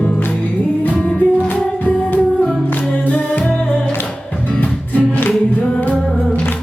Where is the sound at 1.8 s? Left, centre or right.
Left.